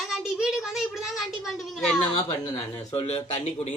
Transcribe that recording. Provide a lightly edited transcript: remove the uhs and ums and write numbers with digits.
Aunty வீட்டுக்கு வந்தா இப்படிதாங்க ஆண்டி பண்ணுவீங்களா? என்னம்மா பண்ணு நான் சொல்லு? தண்ணி குடி.